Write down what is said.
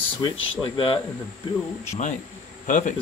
Switch like that and the bilge. Mate, perfect.